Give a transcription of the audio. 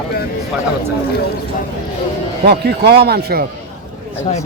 কি কওয়া মাংস?